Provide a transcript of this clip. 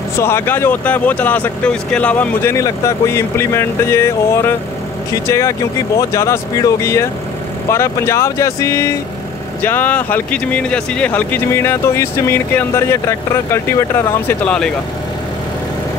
सुहागा जो होता है वो चला सकते हो। इसके अलावा मुझे नहीं लगता कोई इम्प्लीमेंट ये और खींचेगा, क्योंकि बहुत ज़्यादा स्पीड हो गई है। पर पंजाब जैसी जहाँ हल्की ज़मीन जैसी ये हल्की ज़मीन है, तो इस ज़मीन के अंदर ये ट्रैक्टर कल्टीवेटर आराम से चला लेगा।